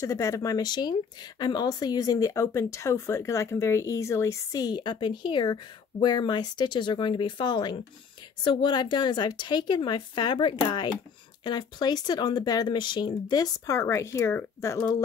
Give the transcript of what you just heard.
To the bed of my machine. I'm also using the open toe foot because I can very easily see up in here where my stitches are going to be falling. So what I've done is I've taken my fabric guide and I've placed it on the bed of the machine. This part right here, that little